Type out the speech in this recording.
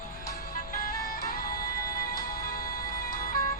(no speech)